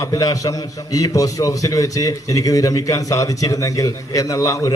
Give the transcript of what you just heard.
അഭിലാഷം ഈ പോസ്റ്റ് ഓഫീസിൽ വെച്ച് എനിക്ക് വിരമിക്കാൻ സാധിച്ചിരുന്നെങ്കിൽ എന്നുള്ള ഒരു.